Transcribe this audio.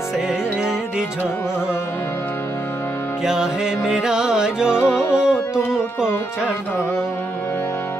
से रिझाऊं, क्या है मेरा जो तुमको चढ़ाऊं।